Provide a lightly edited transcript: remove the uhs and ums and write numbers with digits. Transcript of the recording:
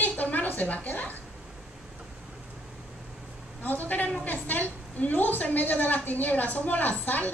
Cristo, hermano, se va a quedar. Nosotros tenemos que ser luz en medio de las tinieblas. Somos la sal.